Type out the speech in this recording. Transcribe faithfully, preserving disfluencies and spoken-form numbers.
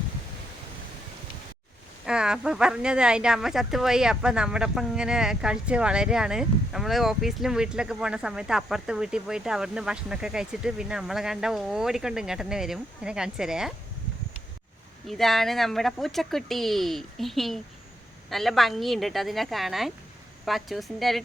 ആ അപ്പോൾ പറഞ്ഞത് അതിന്റെ അമ്മ ചത്തുപോയി. അപ്പം നമ്മുടെ ഒപ്പം ഇങ്ങനെ കളിച്ച് വളരുകയാണ്. നമ്മൾ ഓഫീസിലും വീട്ടിലൊക്കെ പോണ സമയത്ത് അപ്പുറത്തെ വീട്ടിൽ പോയിട്ട് അവിടുന്ന് ഭക്ഷണമൊക്കെ കഴിച്ചിട്ട് പിന്നെ നമ്മളെ കണ്ട ഓടിക്കൊണ്ട് ഇങ്ങോട്ട് തന്നെ വരും. പിന്നെ കാണിച്ചു തരാം. ഇതാണ് നമ്മുടെ പൂച്ചക്കുട്ടി. നല്ല ഭംഗിയുണ്ട് കേട്ടോ അതിനെ കാണാൻ. അപ്പം അച്ചൂസിന്റെ ഒരു.